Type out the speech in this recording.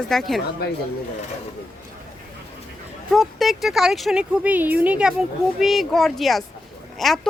দেখেন, প্রত্যেকটা কালেকশনই খুবই ইউনিক এবং খুবই গর্জিয়াস। এত।